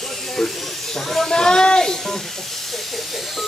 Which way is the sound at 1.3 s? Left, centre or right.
Left.